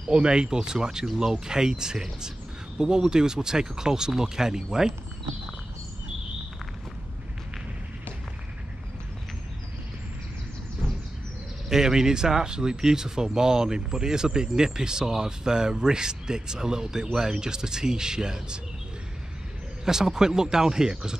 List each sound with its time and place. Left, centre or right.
0.1 s speech: right
11.7 s speech: centre
19.8 s speech: centre